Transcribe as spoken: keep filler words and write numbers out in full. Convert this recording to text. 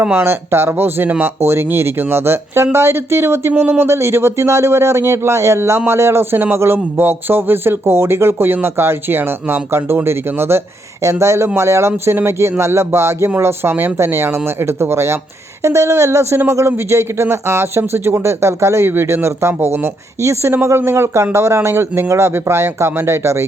ആണ് turbo cinema ഒരുങ്ങിയിരിക്കുന്നത്. രണ്ടായിരത്തി ഇരുപത്തി മൂന്ന് മുതൽ ഇരുപത്തിനാല് വരെ ഇറങ്ങിയിട്ടുള്ള എല്ലാ മലയാള സിനിമകളും ബോക്സ് ഓഫീസിൽ കോടികൾ കൊയ്യുന്ന കാഴ്ചയാണ് നാം കണ്ടുകൊണ്ടിരിക്കുന്നത്. എന്തായാലും മലയാളം സിനിമയ്ക്ക് നല്ല ഭാഗ്യമുള്ള സമയം തന്നെയാണെന്ന് എടുത്തു പറയാം. എന്തായാലും എല്ലാ സിനിമകളും വിജയിക്കട്ടെന്ന് ആശംസിച്ചുകൊണ്ട് തൽക്കാലം ഈ വീഡിയോ നിർത്താൻ പോകുന്നു. ഈ സിനിമകൾ നിങ്ങൾ കണ്ടവരാണെങ്കിൽ നിങ്ങളുടെ അഭിപ്രായം കമൻറ്റായിട്ട് അറിയിക്കുക.